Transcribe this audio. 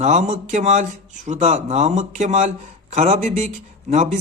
Namık Kemal, şurada Namık Kemal, Karabibik, Nabi.